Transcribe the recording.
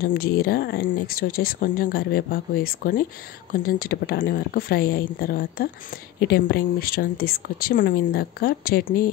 Jeera and next వచ్చేసి కొంచెం కరివేపాకు వేసుకొని కొంచెం చిటపట అనే వరకు ఫ్రై అయిన తర్వాత ఈ టెంపరింగ్ మిశ్రమం తీసుకొచ్చి మనం ఇందాక చట్నీ.